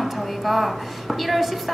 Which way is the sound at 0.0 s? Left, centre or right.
Centre.